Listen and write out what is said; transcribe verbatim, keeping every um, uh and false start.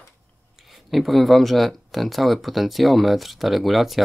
No i powiem Wam, że ten cały potencjometr, ta regulacja